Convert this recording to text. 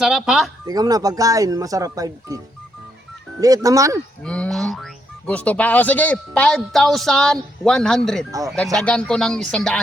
Sarap ha? Tingnan mo na, pagkain, masarap 5K. Liit naman. Gusto pa? O sige, 5,100. Oh, Dagdagan ko ng 100.